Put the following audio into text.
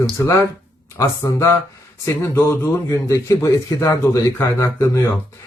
Sıkıntılar aslında senin doğduğun gündeki bu etkiden dolayı kaynaklanıyor.